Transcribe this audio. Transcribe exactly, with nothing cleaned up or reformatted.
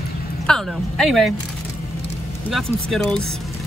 I don't know. Anyway, we got some Skittles.